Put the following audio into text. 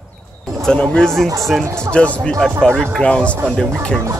It's an amazing thing to just be at parade grounds on the weekend.